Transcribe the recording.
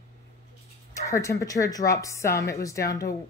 Her temperature dropped some. It was down to